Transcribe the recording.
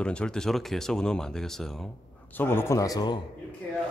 절대 저렇게 서브 넣으면 안 되겠어요. 서브 넣고 나서.